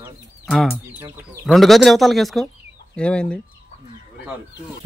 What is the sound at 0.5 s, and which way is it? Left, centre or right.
Speech, centre.